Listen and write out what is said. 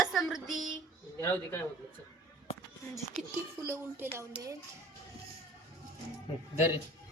समृद्धी. राहू दे, काय होत नाही, चल. म्हणजे किती फुलं उलटे लावले. धर.